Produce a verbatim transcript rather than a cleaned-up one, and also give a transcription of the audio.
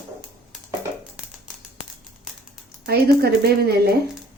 ಐದು ಕರಿಬೇವಿನ ಎಲೆ.